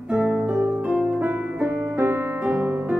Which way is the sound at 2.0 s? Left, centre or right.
Right.